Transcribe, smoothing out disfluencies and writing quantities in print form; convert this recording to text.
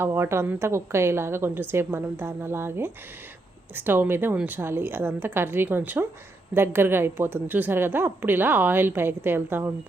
Water అంతా cook అయ్యేలాగా కొంచెం సేపు మనం దాన్ని అలాగే స్టవ్ మీద ఉంచాలి. అదంతా కర్రీ కొంచెం దగ్గరగా అయిపోతుంది. చూసారు కదా, అప్పుడు ఇలా ఆయిల్ పైకి తేలుతూ ఉంటుంది.